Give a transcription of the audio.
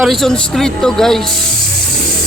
Harrison Street to, guys.